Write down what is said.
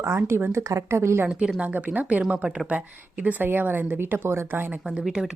Aunty வந்து கரெக்டாக வெளியில் அனுப்பியிருந்தாங்க அப்படின்னா பெருமைப்பட்டிருப்பேன். இது சரியாக வர இந்த வீட்டை போகிறது தான் எனக்கு வந்து வீட்டை விட்டு.